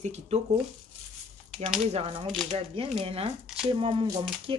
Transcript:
Kitoko yango ezalaka nango déjà bien, mais na tie mwa mungwa mokie.